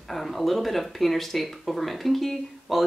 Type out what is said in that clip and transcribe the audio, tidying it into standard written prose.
A little bit of painter's tape over my pinky while